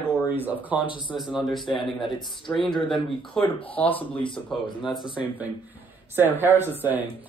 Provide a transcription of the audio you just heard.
Categories of consciousness and understanding that it's stranger than we could possibly suppose. And that's the same thing Sam Harris is saying.